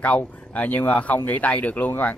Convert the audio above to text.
Câu nhưng mà không nghỉ tay được luôn các bạn.